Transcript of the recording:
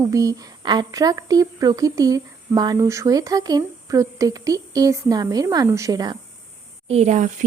খুবই অ্যাট্রাকটিভ প্রকৃতির মানুষ হয়ে থাকেন প্রত্যেকটি এস নামের মানুষেরা। এরা।